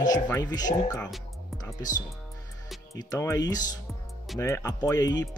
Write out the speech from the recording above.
A gente vai investir no carro, tá, pessoal? Então é isso, né? Apoia aí.